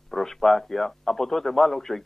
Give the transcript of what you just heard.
προσπάθεια. Από τότε μάλλον ξεκίνησε.